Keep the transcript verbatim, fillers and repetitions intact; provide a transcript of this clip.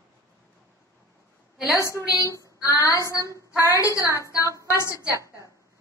Hello students, आज हम third class का फर्स्ट चैप्टर।